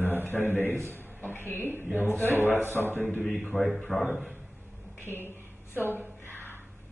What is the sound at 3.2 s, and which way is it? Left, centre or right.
Speech, centre.